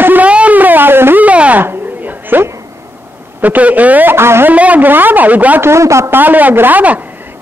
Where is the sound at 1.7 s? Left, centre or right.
Right.